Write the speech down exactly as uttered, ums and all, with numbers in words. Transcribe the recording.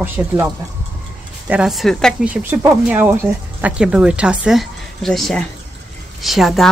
Osiedlowy. Teraz tak mi się przypomniało, że takie były czasy, że się siadało.